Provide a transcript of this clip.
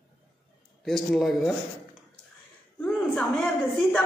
Taste நல்லா இருக்குதா? செமையாக இருக்குது. சீதா.